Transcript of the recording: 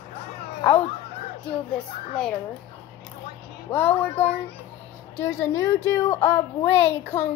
I will do this later. Well, we're going. There's a new dew of wind coming.